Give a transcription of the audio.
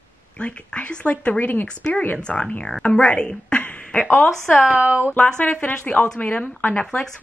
Like, I just like the reading experience on here. I'm ready. I also, last night I finished The Ultimatum on Netflix.